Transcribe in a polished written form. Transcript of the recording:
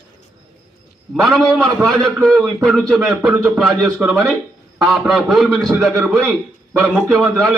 మనము మన ప్రాజెక్టులు ఇప్పటి నుంచే మేము ఎప్పటి నుంచో ప్లాన్ చేసుకున్నామని ఆ కోల్ మినిస్ట్రీ దగ్గర పోయి మన ముఖ్యమంత్రి.